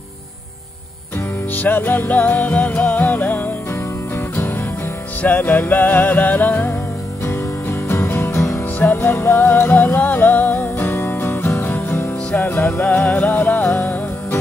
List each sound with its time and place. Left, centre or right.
1.5 s music: left
5.2 s music: left
7.9 s music: left
8.7 s music: left